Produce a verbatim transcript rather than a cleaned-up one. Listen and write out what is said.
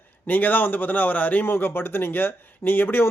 நீங்கள் தான் வந்து பார்த்தீங்கன்னா அவரை அறிமுகப்படுத்துனீங்க. நீங்கள் எப்படி.